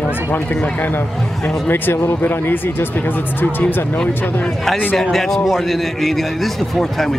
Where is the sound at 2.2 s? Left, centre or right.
Left.